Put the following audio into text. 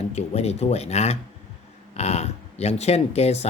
รจุไว้ในถ้วยนะ อย่างเช่นเกส